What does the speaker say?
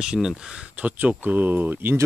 수 있는 저쪽 그 인조.